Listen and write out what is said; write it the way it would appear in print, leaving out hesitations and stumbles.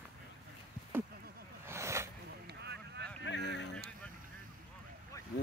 Yeah.